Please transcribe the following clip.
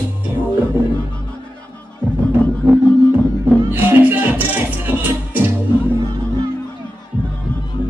Yo, it's not.